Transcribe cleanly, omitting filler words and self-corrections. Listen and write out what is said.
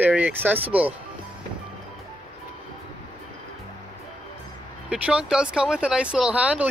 Very accessible. Your trunk does come with a nice little handle